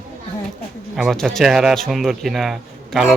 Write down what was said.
হ্যাঁ, তাতে জিজ্ঞেস। আর বাচ্চার চেহারা সুন্দর কিনা, কালো।